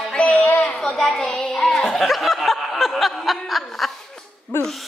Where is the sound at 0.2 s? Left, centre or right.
Left.